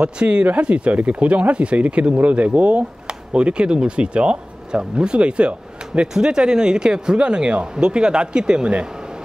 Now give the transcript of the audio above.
거치를 할 수 있죠. 이렇게 고정을 할 수 있어요. 이렇게도 물어도 되고 뭐 이렇게도 물 수 있죠. 자, 물 수가 있어요. 근데 두 대짜리는 이렇게 불가능해요. 높이가 낮기 때문에.